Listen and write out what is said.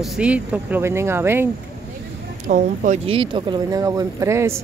Arrocito que lo venden a 20, o un pollito que lo venden a buen precio.